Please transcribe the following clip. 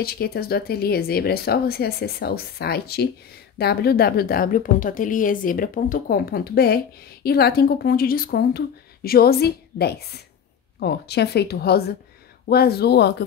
Etiquetas do Ateliê Zebra, é só você acessar o site www.atelierzebra.com.br e lá tem cupom de desconto JOSI10. Ó, tinha feito rosa, o azul, ó, que eu